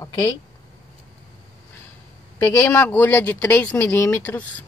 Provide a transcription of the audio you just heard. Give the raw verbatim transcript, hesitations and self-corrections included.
Ok? Peguei uma agulha de três milímetros.